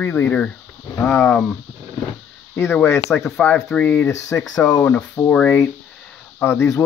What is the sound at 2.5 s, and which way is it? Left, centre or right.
Speech, left.